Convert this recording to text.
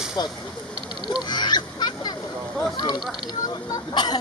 Spadł.